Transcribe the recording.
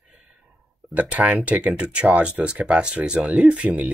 The time taken to charge those capacitors is only a few